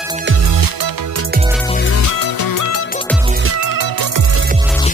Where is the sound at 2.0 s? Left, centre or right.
Left.